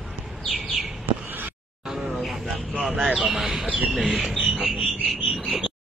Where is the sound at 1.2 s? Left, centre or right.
Right.